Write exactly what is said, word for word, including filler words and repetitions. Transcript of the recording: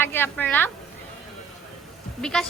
আগে আপনারা বিকাশ।